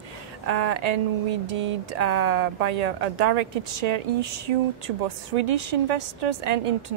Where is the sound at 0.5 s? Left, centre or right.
Right.